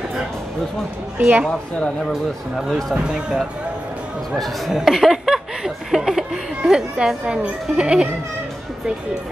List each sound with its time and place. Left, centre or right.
2.7 s speech: centre
4.4 s a sound: centre
6.6 s speech: centre